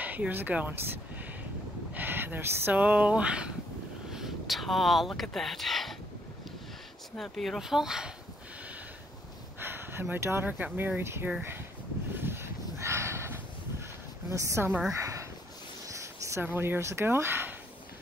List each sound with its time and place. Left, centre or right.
0.0 s speech: right; by 5.9 s centre
7.2 s speech: centre
9.6 s speech: right
12.2 s a sound: right
14.3 s a woman's voice: right
15.9 s a sound: right
16.4 s speech: right